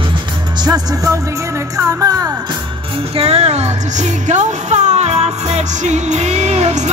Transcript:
Trusted boldly in her karma, and girl, did she go far. I said she lives.